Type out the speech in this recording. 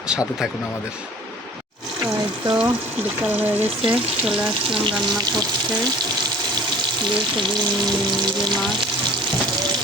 সাথে থাকুন আমাদের। তো বিকাল হয়ে গেছে, চলে আসলাম রান্না করতে। যে মাছ।